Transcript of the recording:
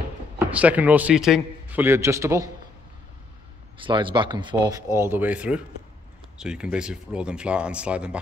Second row seating, fully adjustable. Slides back and forth all the way through. So you can basically roll them flat and slide them back.